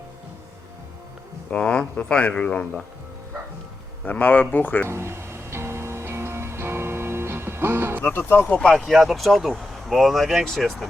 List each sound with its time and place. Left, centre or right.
1.5 s speech: left
4.2 s speech: left
4.9 s music: right
8.3 s speech: left
8.5 s speech: centre
8.8 s speech: centre
10.4 s speech: centre